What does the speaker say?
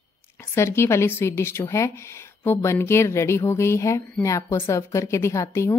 सरगी वाली sweet dish जो है वो बन के रेडी हो गई है। मैं आपको सर्व करके दिखाती हूँ।